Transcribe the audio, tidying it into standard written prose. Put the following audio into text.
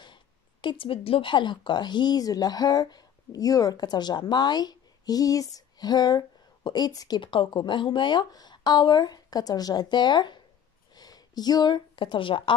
كيتبدلوا بحال هكا، his ولا her، your كترجع my، his، her و its كيبقاو كما همايا، our كترجع their، your كترجع.